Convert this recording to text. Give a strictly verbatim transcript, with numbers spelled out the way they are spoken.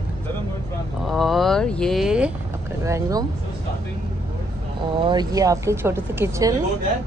और ये आपका ड्राइंग रूम और ये आपके छोटे से किचन।